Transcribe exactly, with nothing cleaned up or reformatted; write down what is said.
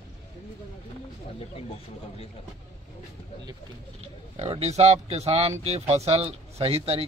Lifting बहुत slow चल रही है सर। लिफ्टिंग। डी साहब, किसान की फसल सही तरीके।